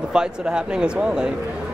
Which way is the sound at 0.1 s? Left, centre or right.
Centre.